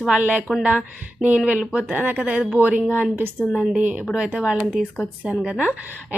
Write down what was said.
వాళ్ళు లేకుండా నేను వెళ్ళిపోతే నాకు అదే బోరింగ్గా అనిపిస్తుందండి. ఇప్పుడు అయితే వాళ్ళని తీసుకొచ్చేసాను కదా.